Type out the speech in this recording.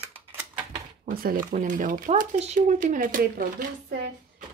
O să le punem deoparte și ultimele trei produse.